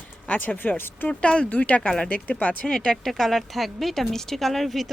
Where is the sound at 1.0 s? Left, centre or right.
Left.